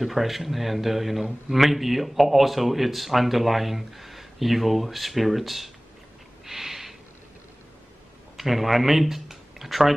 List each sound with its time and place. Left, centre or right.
0.0 s a man's voice: centre
6.4 s snort: centre
8.4 s speech: centre